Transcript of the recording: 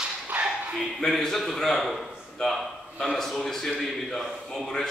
I meni je zato drago da danas ovdje sjedim i da mogu reći.